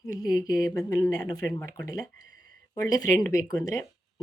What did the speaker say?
ಇಲ್ಲಿಗೆ ಬಂದಮೇಲೆ ನಾನು ಯಾರನ್ನೂ ಫ್ರೆಂಡ್ ಮಾಡ್ಕೊಂಡಿಲ್ಲ. ಒಳ್ಳೆ ಫ್ರೆಂಡ್ ಬೇಕು ಅಂದರೆ.